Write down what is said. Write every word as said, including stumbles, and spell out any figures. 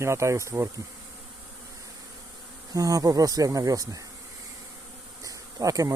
Latają stworki. No po prostu jak na wiosnę. Takie moje.